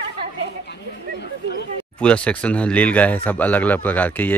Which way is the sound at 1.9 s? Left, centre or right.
Centre.